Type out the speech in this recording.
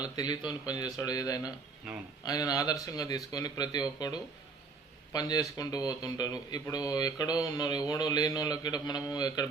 తెలివితో పనిచేస్తాడు ఏదైనా. ఆయనను ఆదర్శంగా తీసుకొని ప్రతి ఒక్కడు పని చేసుకుంటూ పోతుంటారు. ఇప్పుడు ఎక్కడో ఉన్నారు, ఎవడో లేని వాళ్ళకి మనము ఎక్కడ.